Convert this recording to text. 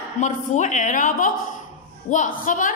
مرفوع إعرابه وخبر.